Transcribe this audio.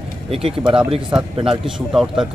1-1 की बराबरी के साथ penalty shoot out तक।